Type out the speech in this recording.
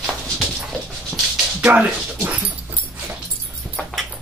Got it!